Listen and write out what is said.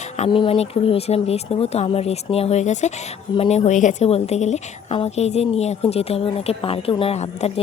আমি মানে একটু ভেবেছিলাম রেস্ট নেবো, তো আমার রেস্ট নেওয়া হয়ে গেছে, মানে হয়ে গেছে বলতে গেলে। আমাকে এই যে নিয়ে এখন যেতে হবে ওনাকে পার্কে, ওনার আবদার।